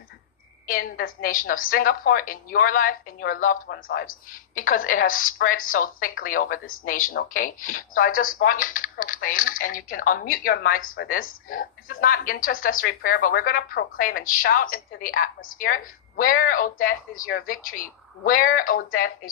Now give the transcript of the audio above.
In this nation of Singapore, in your life, in your loved ones' lives, because it has spread so thickly over this nation, okay? So I just want you to proclaim, and you can unmute your mics for this. This is not intercessory prayer, but we're going to proclaim and shout into the atmosphere, where, O death, is your victory? Where, O death, is